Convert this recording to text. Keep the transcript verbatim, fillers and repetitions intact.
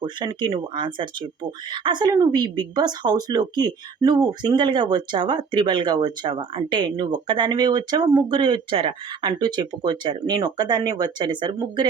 క్వశ్చన్కి నువ్వు ఆన్సర్ చెప్పు. అసలు నువ్వు ఈ బిగ్ బాస్ హౌస్లోకి నువ్వు సింగిల్గా వచ్చావా, త్రిబల్గా వచ్చావా? అంటే నువ్వు ఒక్కదానివే వచ్చావా, ముగ్గురే వచ్చారా అంటూ చెప్పుకొచ్చారు. నేను ఒక్కదాన్నే వచ్చాను సార్, ముగ్గురు.